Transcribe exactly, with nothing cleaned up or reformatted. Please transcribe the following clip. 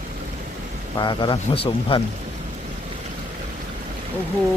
ปลากำลังผสมพันธุ์ โอ้โห